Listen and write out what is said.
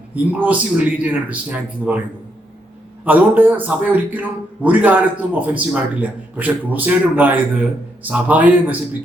Inclusive റിലീജിയനാണ് Christianity എന്ന് പറയുന്നത്. അതുകൊണ്ട് സഭ ഒരിക്കലും ഒരു കാലത്തും ഒഫൻസീവ് ആയിട്ടില്ല. പക്ഷെ ക്രൂസൈഡ് ഉണ്ടായത് സഭയെ നശിപ്പിക്കാൻ.